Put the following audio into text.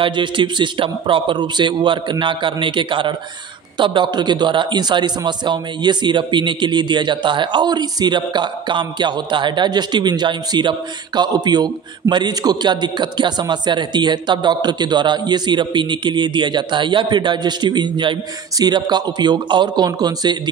Digestive system proper रूप से work ना करने के कारण, तब डॉक्टर के द्वारा इन सारी समस्याओं में ये सिरप पीने के लिए दिया जाता है। और इस सिरप का काम क्या होता है, digestive enzyme syrup का उपयोग मरीज को क्या दिक्कत क्या समस्या रहती है तब डॉक्टर के द्वारा ये सिरप पीने के लिए दिया जाता है। या फिर digestive enzyme syrup का उपयोग और कौन कौन से।